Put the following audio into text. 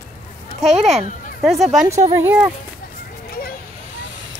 Caden, there's a bunch over here.